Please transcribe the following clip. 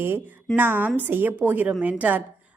நாம் செய்ய போகிறோம் என்றார்.